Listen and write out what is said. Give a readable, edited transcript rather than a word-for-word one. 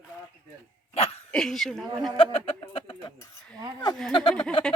শোনাবো না।